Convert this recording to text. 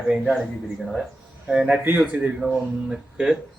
പെയിന്റാണ് ചെയ്തിരിക്കുന്നത്. Net use ചെയ്തിരിക്കുന്നത് 1ക്ക്.